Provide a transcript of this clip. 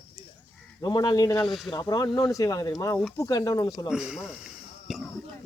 ரொம்ப நாள் நீண்ட நாள் வச்சுக்கணும். அப்புறம் இன்னொன்று செய்வாங்க தெரியுமா? உப்பு கண்டம்னு ஒன்று சொல்லுவாங்க தெரியுமா?